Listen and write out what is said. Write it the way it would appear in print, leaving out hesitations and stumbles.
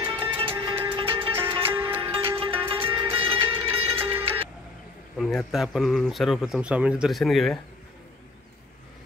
आणि आता आपण सर्वप्रथम स्वामींचे दर्शन घेऊया.